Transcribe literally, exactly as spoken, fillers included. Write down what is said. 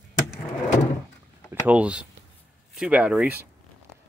which holds two batteries.